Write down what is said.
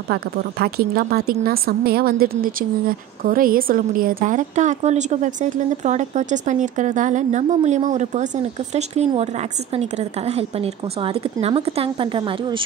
பார்க்க போகிறோம். பேக்கிங்லாம் பார்த்தீங்கன்னா செம்மையாக வந்துட்டு இருந்துச்சுங்க, குறையே சொல்ல முடியாது. டைரெக்டாக அக்வாலஜிக்கோ வெப்சைட்லேருந்து ப்ராடக்ட் பர்ச்சேஸ் பண்ணியிருக்கிறதால நம்ம மூலியமாக ஒரு பர்சனுக்கு fresh clean water access பண்ணிக்கிறதுக்காக help பண்ணியிருக்கோம். ஸோ அதுக்கு நமக்கு thank பண்ணுற மாதிரி ஒரு